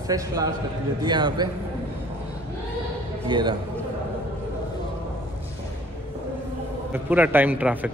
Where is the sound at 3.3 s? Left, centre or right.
Centre.